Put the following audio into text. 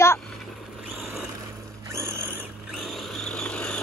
Up.